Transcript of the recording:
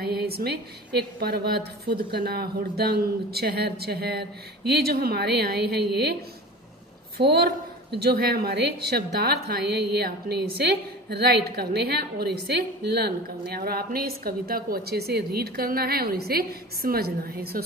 आए हैं इसमें एक पर्वत, फुदकना, हुड़दंग, चहर चहर, ये जो हमारे आए हैं ये 4 जो है हमारे शब्दार्थ आए हैं, ये आपने इसे राइट करने हैं और इसे लर्न करने हैं और आपने इस कविता को अच्छे से रीड करना है और इसे समझना है। सो।